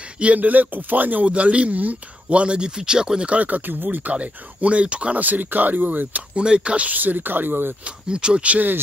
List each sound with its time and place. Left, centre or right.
0.2 s speech: right
1.2 s speech: right
3.3 s speech: right
5.2 s speech: right
6.3 s speech: centre
6.9 s speech: right
7.8 s speech: centre